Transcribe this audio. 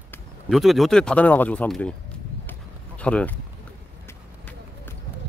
요쪽에 다 다녀놔가지고 사람들이 차를.